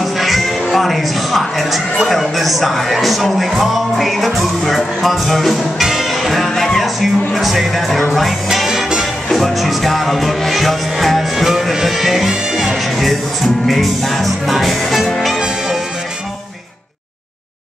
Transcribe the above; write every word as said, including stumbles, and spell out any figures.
That body's hot and it's well designed, so they call me the Cougar Hunter. And I guess you could say that they're right, but she's gotta look just as good today as she did to me last night. Oh, they call me.